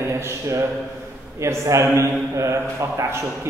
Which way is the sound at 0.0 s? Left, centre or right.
Right.